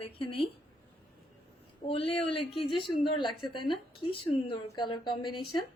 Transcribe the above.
দেখে নেই। ওলে ওলে, কি যে সুন্দর লাগছে, তাই না? কি সুন্দর কালার কম্বিনেশন।